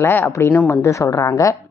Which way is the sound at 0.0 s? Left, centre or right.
Left.